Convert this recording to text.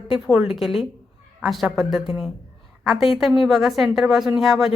Fold केली अशा पद्धतीने. आता इथं मी बघा सेंटरपासून ह्या बाजू.